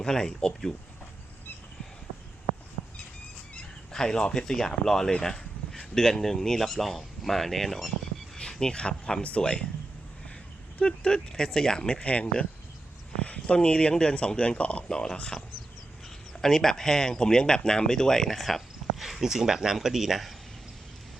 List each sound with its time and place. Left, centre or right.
0.0 s speech: centre
3.9 s speech: centre
5.2 s a sound: centre
5.9 s speech: centre
8.4 s speech: centre
10.8 s speech: left
11.9 s speech: left
13.2 s a sound: left
13.6 s speech: left
14.9 s speech: centre
18.3 s speech: centre